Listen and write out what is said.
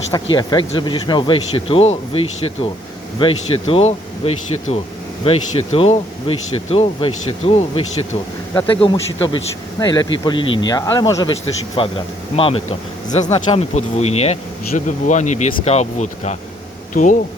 Taki efekt, że będziesz miał wejście tu, wyjście tu, wejście tu, wyjście tu, wejście tu, wyjście tu, wejście tu, wyjście tu. Dlatego musi to być najlepiej polilinia, ale może być też i kwadrat. Mamy to. Zaznaczamy podwójnie, żeby była niebieska obwódka. Tu.